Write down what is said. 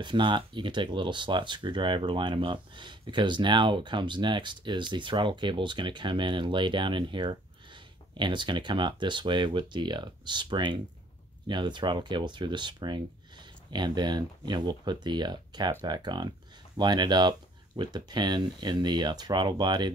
If not, you can take a little slot screwdriver, line them up, because now what comes next is the throttle cable is going to come in and lay down in here, and it's going to come out this way with the spring, the throttle cable through the spring, and then, we'll put the cap back on. Line it up with the pin in the throttle body.